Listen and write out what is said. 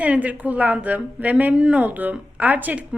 Senedir kullandığım ve memnun olduğum Arçelik.